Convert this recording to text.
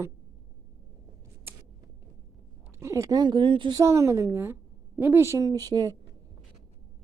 Ekran görüntüsü alamadım ya. Ne biçim bir şey.